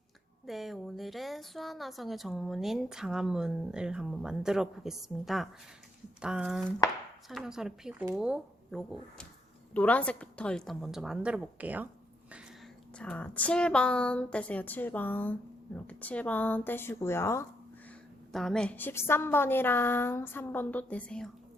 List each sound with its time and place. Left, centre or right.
0.4 s speech: centre
13.0 s a woman's voice: centre